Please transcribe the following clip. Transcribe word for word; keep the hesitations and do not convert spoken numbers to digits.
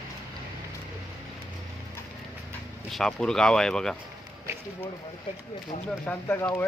शहापूर गाव आहे बघा. सुंदर शांत गाव आहे.